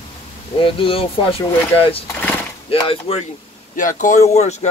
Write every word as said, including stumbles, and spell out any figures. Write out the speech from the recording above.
We're gonna do the old-fashioned way, guys. Yeah, it's working. Yeah, coil works, guys.